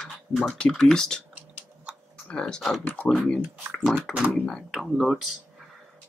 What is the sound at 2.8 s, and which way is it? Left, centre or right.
Speech, left.